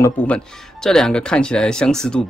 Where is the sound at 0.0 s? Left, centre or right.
Centre.